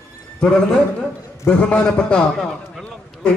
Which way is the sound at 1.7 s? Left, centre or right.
Centre.